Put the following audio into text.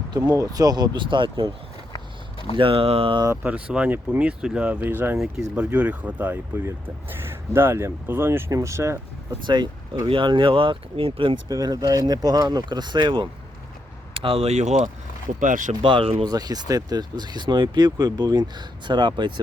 Тому цього достатньо для пересування по місту, для виїжджання на якісь бордюри хватає, повірте. Далі, по зовнішньому ще оцей рояльний лак, він, в принципі, виглядає непогано, красиво, але його, по-перше, бажано захистити захисною плівкою, бо він царапається.